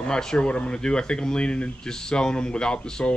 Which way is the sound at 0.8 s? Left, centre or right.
Left.